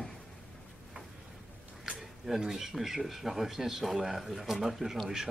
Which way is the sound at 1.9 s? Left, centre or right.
Centre.